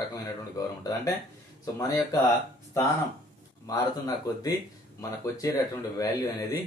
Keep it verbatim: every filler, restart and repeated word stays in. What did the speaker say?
రకమైనటువంటి గౌరవం ఉంటుంది. అంటే సో మన యొక్క స్థానం మారుతున్న కొద్దీ మనకు వచ్చేటటువంటి వాల్యూ అనేది.